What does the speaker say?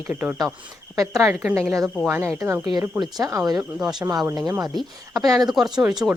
കിട്ടും കേട്ടോ. അപ്പോൾ എത്ര അഴുക്കുണ്ടെങ്കിലും അത് പോകാനായിട്ട് നമുക്ക് ഈ ഒരു പുളിച്ച ആ ഒരു ദോശ മാവുണ്ടെങ്കിൽ മതി. അപ്പോൾ ഞാനിത് കുറച്ച് ഒഴിച്ച്